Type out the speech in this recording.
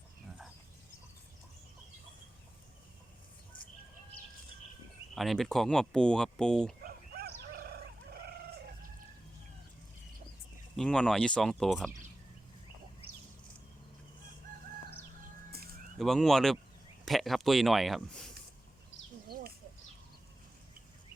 อันนี้เป็นของงัวปูครับปู มีงัวหน่อยอยู่สองตัวครับ หรือว่างัวหรือแพะครับตัวหน่อยครับ